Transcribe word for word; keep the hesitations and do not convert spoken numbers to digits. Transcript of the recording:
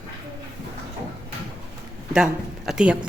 Да. А ти як?